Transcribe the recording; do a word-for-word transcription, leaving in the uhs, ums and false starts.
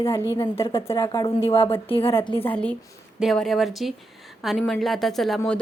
झाली. नंतर कचरा काढून दिवाबत्ती घरातली झाली देवाऱ्यावरची आणि म्हटलं आता चला मोदक.